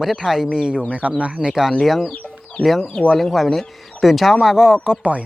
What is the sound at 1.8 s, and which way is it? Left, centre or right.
Speech, centre.